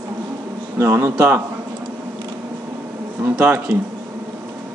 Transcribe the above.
Não, não tá. Não tá aqui.